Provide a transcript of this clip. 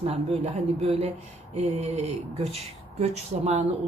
Böyle hani böyle göç zamanı.